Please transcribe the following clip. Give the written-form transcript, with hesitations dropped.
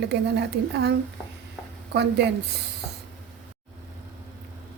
Lagay na natin ang condense.